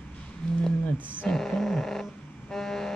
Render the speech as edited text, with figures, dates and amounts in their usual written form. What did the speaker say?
And let's sync that.